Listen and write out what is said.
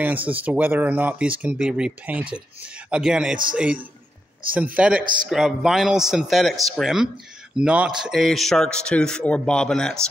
As to whether or not these can be repainted. Again, it's a synthetic, vinyl synthetic scrim, not a shark's tooth or bobbinet.